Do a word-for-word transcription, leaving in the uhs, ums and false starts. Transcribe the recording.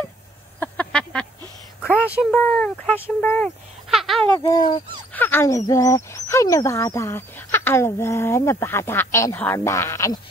Crash and burn, crash and burn. Hi, Oliver. Hi, Oliver. Hi, Nevada. Hi, Oliver, Nevada, and her man.